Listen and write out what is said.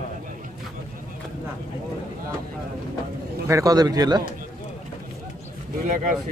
ভাই, কত বিক্রি হলো? 2 লাখ 80।